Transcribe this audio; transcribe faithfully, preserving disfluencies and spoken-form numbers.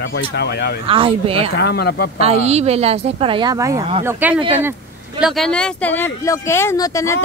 Pues ahí estaba, ya ves. Ay, vea. La cámara, papá. Ahí, vela, ese es para allá, vaya. Ah. Lo que es no tener, lo que no es tener, lo que es no tener.